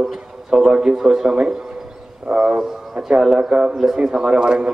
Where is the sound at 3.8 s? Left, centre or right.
Centre.